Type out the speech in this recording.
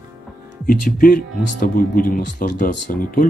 И теперь мы с тобой будем наслаждаться не только